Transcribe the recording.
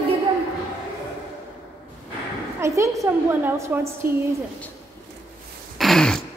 Give them. I think someone else wants to use it.